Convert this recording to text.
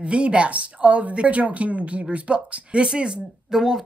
The best of the original Kingdom Keepers books. This is The Wolf.